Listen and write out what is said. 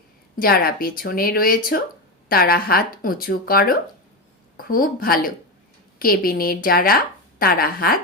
যারা পেছনে রয়েছ তারা হাত উঁচু করো। খুব ভালো। কেবিনের যারা তারা হাত।